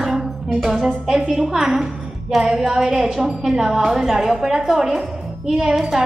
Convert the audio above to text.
Entonces el cirujano ya debió haber hecho el lavado del área operatoria y debe estar